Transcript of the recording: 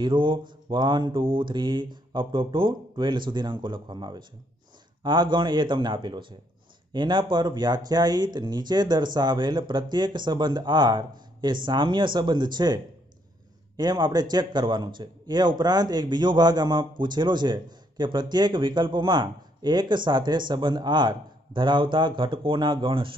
0, 1, 2, 3 up to 12 સુધીના અંકો લખવામાં આવે છે. આ ગણ એ તમને આપેલો છે. એના પર વ્યાખ્યાયિત નીચે દર્શાવેલ પ્રત્યેક સંબંધ આર એ સામ્ય સંબંધ છે એમ આપણે ચેક કરવાનું છે. એ ઉપરાંત એક બીજો ભાગ આમાં પૂછેલો છે કે પ્રત્યેક વિકલ્પમાં એક સાથે સંબંધ આર ધરાવતા ઘટકોના ગણ.